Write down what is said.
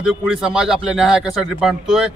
कोळी समाज आपल्या न्याय हक्कासाठी भांडतोय.